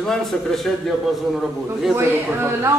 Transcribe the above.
Начинаем сокращать диапазон работы. Donc vous voyez, là.